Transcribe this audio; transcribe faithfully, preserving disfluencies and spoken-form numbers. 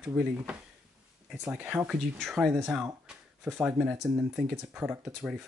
To really, it's like, how could you try this out for five minutes and then think it's a product that's ready for